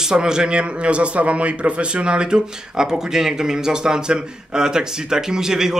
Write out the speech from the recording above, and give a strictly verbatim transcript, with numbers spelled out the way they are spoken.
Samozřejmě zastávám moji profesionalitu a pokud je někdo mým zastáncem, tak si taky může vyholit.